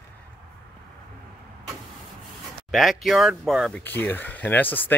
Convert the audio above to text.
Backyard barbecue, and that's a